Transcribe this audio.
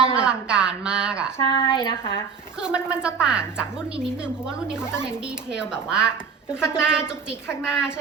อลังการมากอ่ะ ใช่นะคะ คือมันจะต่างจากรุ่นนี้นิดนึง เพราะว่ารุ่นนี้เขาจะเน้น detail แบบว่า จุกจิก ข้างหน้าจุกจิกข้างหน้าใช่